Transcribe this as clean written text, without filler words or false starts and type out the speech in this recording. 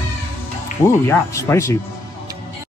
Ooh, yeah, spicy.